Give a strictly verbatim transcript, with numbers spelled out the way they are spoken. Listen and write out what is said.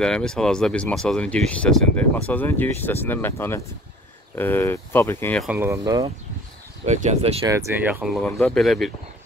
Hal-hazırda biz Masazırın giriş hissəsindəyik. Masazırın giriş hissəsində Mətanət e, fabrikin yaxınlığında və Gənclər şəhərciyinin yaxınlığında belə bir